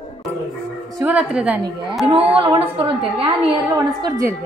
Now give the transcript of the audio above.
ಶಿವರಾತ್ರಿ ದಾನಿಗೆ ದಿನೋಲ ಒಣಸ್ಕೊರಂತೇಳಿ ಯಾನ್ ಎಲ್ಲ ಒಣಸ್ಕೊರ್ಜೇರಿಗೆ.